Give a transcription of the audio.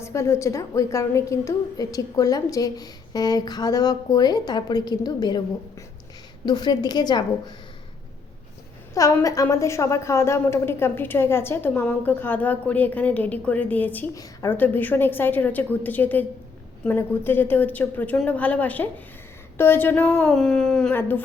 Possible হচ্ছে না, ওই কারণে কিন্তু ঠিক করলাম যে খাওয়া দাওয়া করে তারপরে কিন্তু বেরোবো, দুপুরের দিকে যাব। তো আমাদের সবার খাওয়া দাওয়া মোটামুটি কমপ্লিট হয়ে গেছে। তো মামাকে খাওয়া দাওয়া করিয়ে এখানে রেডি করে দিয়েছি। আর ও তো ভীষণ এক্সাইটেড হচ্ছে ঘুরতে যেতে, মানে ঘুরতে যেতে হচ্ছে, প্রচণ্ড ভালোবাসে। তো ওই জন্য।